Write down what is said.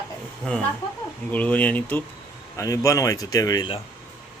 हां, गुळवणी आणि तूप आम्ही बनवायचो त्यावेळेला.